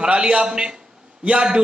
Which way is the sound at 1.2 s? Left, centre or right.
Right.